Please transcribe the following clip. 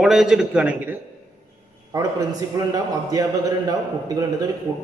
College എടുക്കുകയാണെങ്കിൽ അവിടെ principal ഉണ്ടാവും, അധ്യാപകരുണ്ടാവും, കുട്ടികളുണ്ട്. ഇതൊരു